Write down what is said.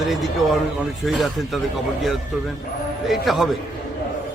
এদিকেও অনেক অনেক শহীদ আছেন, তাদের কবর জিয়ারত করবেন, এটা হবে।